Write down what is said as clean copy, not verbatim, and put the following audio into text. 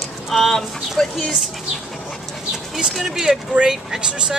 But he's going to be a great exercise.